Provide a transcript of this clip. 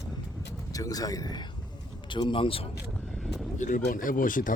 정상이네요. 전망송 일본 에보시.